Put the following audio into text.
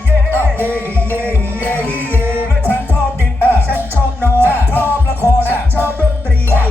เย่เย่เย่เย่ และฉันชอบกิน ฉันชอบนอน ฉันชอบละคร ฉันชอบดนตรี